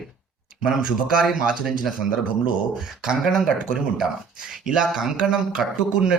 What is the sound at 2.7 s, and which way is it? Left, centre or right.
Speech, centre.